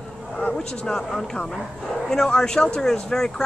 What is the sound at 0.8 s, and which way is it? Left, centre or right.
Speech, centre.